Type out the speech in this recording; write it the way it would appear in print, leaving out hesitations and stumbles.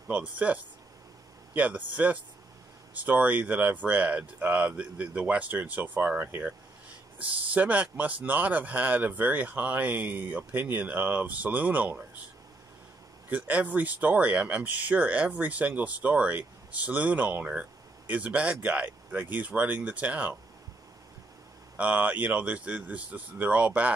No, the fifth. Yeah, the fifth story that I've read, the Western so far on here. Simak must not have had a very high opinion of saloon owners. Because every story, I'm sure every single story, saloon owner is a bad guy. Like, he's running the town. You know, they're all bad.